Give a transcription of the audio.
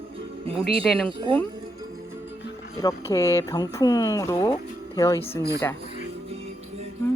물이 되는 꿈, 이렇게 병풍으로 되어 있습니다.